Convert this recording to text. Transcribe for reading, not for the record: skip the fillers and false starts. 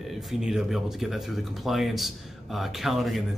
If you need to be able to get that through the compliance, calendaring, and then